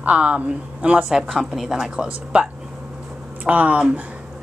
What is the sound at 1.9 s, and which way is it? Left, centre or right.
A woman's voice, right.